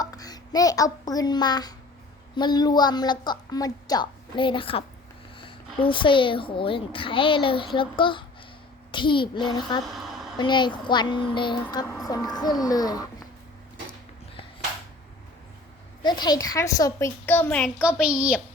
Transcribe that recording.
ได้เอาปืน มารวมแล้วก็มาเจาะเลยนะครับ ดูสิโหอย่างเท่เลย แล้วก็ ถีบเลยนะครับเป็นไงควันเลยนะครับควันขึ้นเลย แล้วไททันสปิเกอร์แมนก็ไปเหยียบ